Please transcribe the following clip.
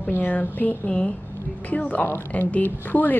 Punya paint ni peeled off and they pull it.